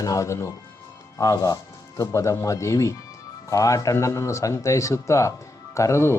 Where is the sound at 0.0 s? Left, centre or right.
Left.